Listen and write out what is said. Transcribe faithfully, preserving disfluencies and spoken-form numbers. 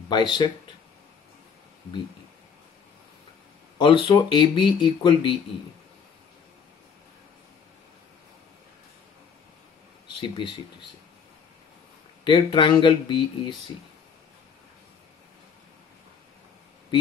Bisect B E. Also A B equal D E. C P C T C. Take triangle B E C.